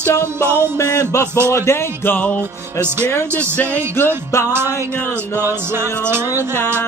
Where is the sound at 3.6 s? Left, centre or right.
Left.